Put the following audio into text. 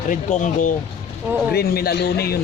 Red Congo, Oo. Green Melaloni yun.